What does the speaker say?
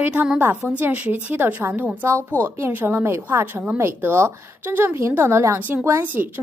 于他们把封建时期的传统糟粕变成了美化成了美德，真正平等的两性关系。